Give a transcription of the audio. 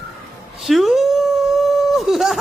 Shoo!